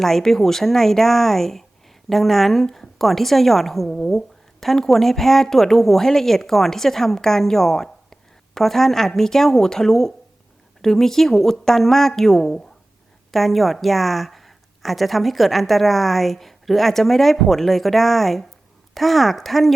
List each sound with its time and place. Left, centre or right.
0.0 s a woman's voice: centre